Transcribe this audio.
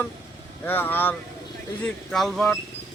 আর এই যে কালভার্ট।